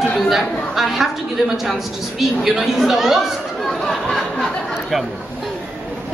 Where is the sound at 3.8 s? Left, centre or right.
Centre.